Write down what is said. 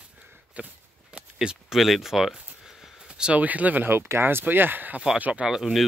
That is brilliant for it. So we can live in hope, guys. But yeah, I thought I'd drop that little news.